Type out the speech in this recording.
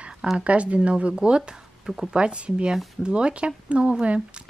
Каждый Новый год покупать себе блоки новые.